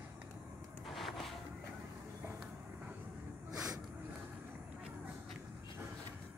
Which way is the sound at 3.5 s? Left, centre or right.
Right.